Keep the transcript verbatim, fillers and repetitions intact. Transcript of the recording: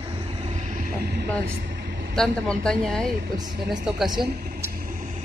Bastante montaña hay, y pues en esta ocasión.